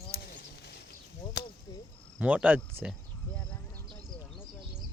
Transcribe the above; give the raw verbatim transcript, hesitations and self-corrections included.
મોટા જ છે.